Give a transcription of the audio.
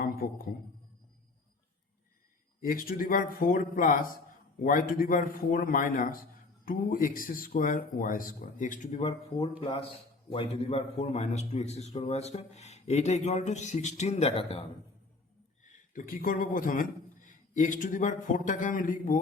বাম পক্ষ x to the power four plus y to the power four minus two x square y square, x to the power four plus y to the power four minus two x square y square, এইটা equal to 16 দেখাতে হবে। তো কী করবো? প্রথমে x to the পাওয়ার ফোরটাকে আমি লিখবো।